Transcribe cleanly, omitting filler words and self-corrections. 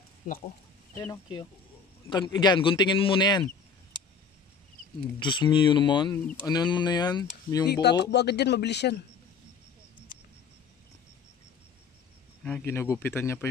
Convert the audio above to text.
Nako. Ayan o, Kiyo. Yan, guntingin mo muna yan. Diyos mio naman. Ano mo na yan? Yung buo. Tatakbo agad yan, mabilis yan. Ah, ginugupitan niya pa.